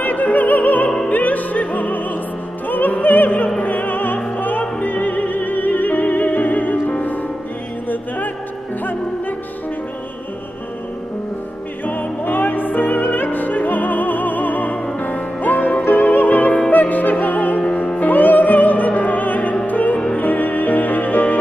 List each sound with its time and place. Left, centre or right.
0.0 s opera: left
0.8 s opera: left
1.1 s opera: left
11.8 s music: left